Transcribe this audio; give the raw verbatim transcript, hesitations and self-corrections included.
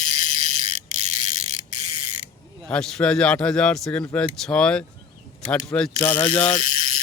First প্রাইজে আট হাজার, সেকেন্ড প্রাইজ ছয়, থার্ড প্রাইজ চার হাজার।